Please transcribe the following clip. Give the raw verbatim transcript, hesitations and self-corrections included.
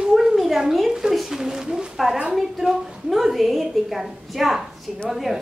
Ningún miramiento y sin ningún parámetro, no de ética ya, sino de